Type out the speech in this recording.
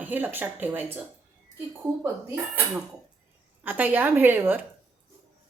हे लक्षात ठेवायचं की खूप अगदी नको. आता या भेळेवर.